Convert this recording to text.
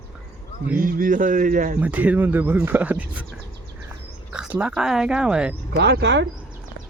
वीज बीज आहे त्याच्यात. मग तेच म्हणतोय, बघ बघ आधीच कसला काय आहे काय माहित. काढ काढ.